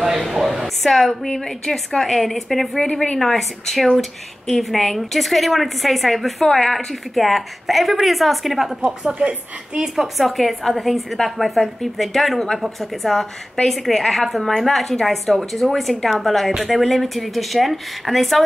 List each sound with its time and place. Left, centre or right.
0.8 s a woman's voice: centre
8.8 s speech: right
9.8 s a woman's voice: centre